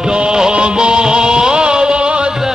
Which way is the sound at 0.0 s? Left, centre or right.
Right.